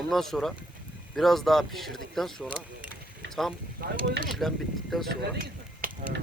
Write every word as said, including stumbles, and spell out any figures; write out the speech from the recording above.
Ondan sonra biraz daha pişirdikten sonra, tam işlem bittikten sonra.